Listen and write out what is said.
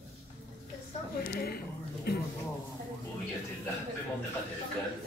It's not working. رؤية الله بمنطقة ركان.